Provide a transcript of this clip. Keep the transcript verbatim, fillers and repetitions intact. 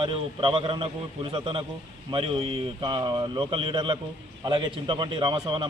మరియు ప్రభాకరన్నకు, పులిసత్తనకు మరియు ఈ కా- లోకల్ లీడర్లకు, అలాగే చింతపంటి రామసవన.